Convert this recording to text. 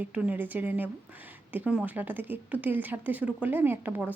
একটু নেড়ে চেড়ে নেব। দেখুন মশলাটা থেকে একটু তেল ছাড়তে শুরু করলে আমি একটা বড়